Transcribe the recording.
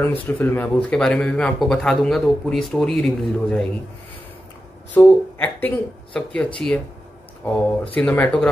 Mystery film है, अब उसके बारे में भी मैं आपको बता दूंगा तो पूरी स्टोरी रिवील हो जाएगी। सो एक्टिंग सबकी अच्छी है और सिनेमेटोग्राफी।